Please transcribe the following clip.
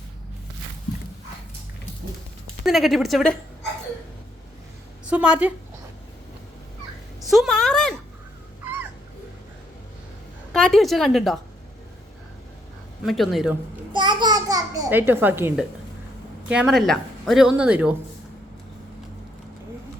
നിന്നെ കെട്ടിപ്പിടിച്ച ഇവിടെ. സു മാറ്റ്, സു മാറാൻ. കാട്ടി വെച്ച കണ്ടിട്ടുണ്ടോ? അമ്മയ്ക്കൊന്ന് തരുമോ? ലൈറ്റ് ഓഫ് ആക്കിയിട്ടുണ്ട്, ക്യാമറ ഇല്ല. ഒരു ഒന്ന് തരുമോ?